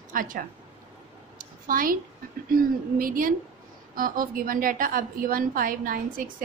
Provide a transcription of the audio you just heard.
अच्छा, find median of given data. अब 1 5 9 6।